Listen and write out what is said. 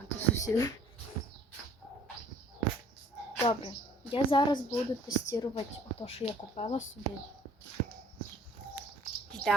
То сусід. Добре, я зараз буду тестувати то, що я купила собі. Йдемо.